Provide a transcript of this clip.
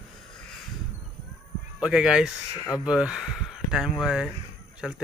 Okay guys, अब time हुआ है, चलते।